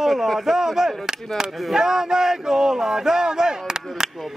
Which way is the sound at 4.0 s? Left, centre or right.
Centre.